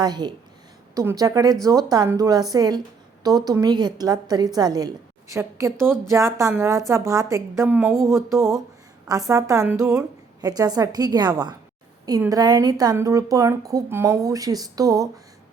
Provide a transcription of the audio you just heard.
आहे. तुमच्याकडे जो तांदूळ असेल तो तुम्ही घेतलात तरी चालेल. शक्यतो ज्या तांदळाचा भात एकदम मऊ होतो असा तांदूळ ह्याच्यासाठी घ्यावा. इंद्रायणी तांदूळ पण खूप मऊ शिजतो.